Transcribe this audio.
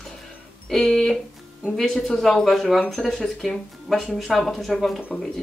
I wiecie, co zauważyłam? Przede wszystkim właśnie myślałam o tym, żeby wam to powiedzieć.